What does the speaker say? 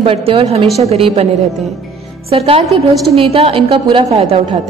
बढ़ते और हमेशा गरीब बने रहते हैं। सरकार के भ्रष्ट नेता इनका पूरा फायदा उठाते।